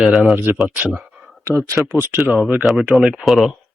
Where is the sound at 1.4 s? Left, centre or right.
Right.